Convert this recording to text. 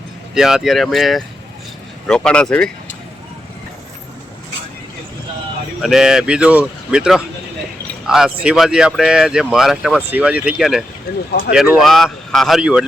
ત્યાં અત્યારે અમે રોકાણા છે. અને બીજું મિત્રો, આ શિવાજી આપણે જે મહારાષ્ટ્રમાં શિવાજી થઈ ગયા ને, એનું આ હાહરિયું.